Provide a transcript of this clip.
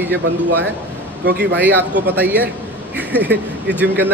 ये बंद हुआ है, क्योंकि भाई आपको पता ही है कि जिम के अंदर।